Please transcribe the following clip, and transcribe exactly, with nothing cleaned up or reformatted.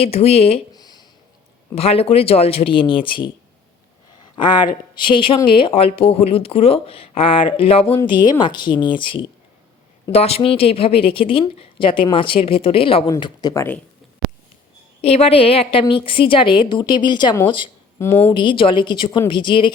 ধুয়ে ভালো করে জল ঝরিয়ে নিয়েছি, আর সেই সঙ্গে অল্প হলুদ গুঁড়ো আর লবণ দিয়ে মাখিয়ে নিয়েছি। দশ মিনিট এইভাবে রেখে দিন, যাতে মাছের ভেতরে লবণ ঢুকতে পারে। এবারে একটা মিক্সি জারে দু টেবিল চামচ মৌরি জলে কিছুক্ষণ ভিজিয়ে রেখে।